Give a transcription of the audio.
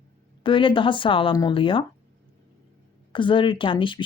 Böyle daha sağlam oluyor. Kızarırken de hiçbir